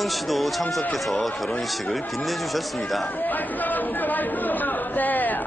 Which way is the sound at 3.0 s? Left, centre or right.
Left.